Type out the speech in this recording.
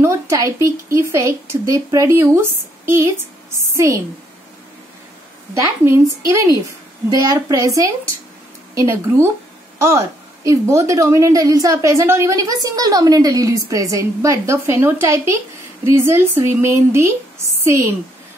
Phenotypic effect they produce is same. That means even if they are present in a group or if both the dominant alleles are present or even if a single dominant allele is present, but the phenotypic results remain the same.